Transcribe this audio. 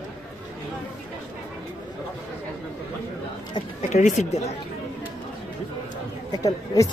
একটা রিসিপ্ট দেন, একটা রিসিপ্ট।